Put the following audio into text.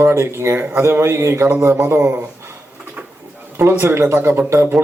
போராடி இருக்கீங்க. அதே மாதிரி கடந்த மாதம் புழல் சிறையில் தாக்கப்பட்ட.